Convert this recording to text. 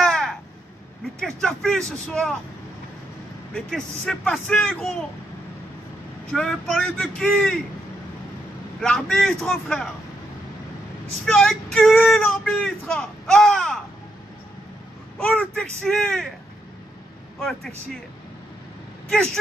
Mais qu'est-ce que t'as fait ce soir? Mais qu'est-ce qui s'est passé, gros? Tu avais parlé de qui? L'arbitre, frère. Se fait enculer, l'arbitre. Ah! Oh, le Texier! Oh, le Texier! Qu'est-ce que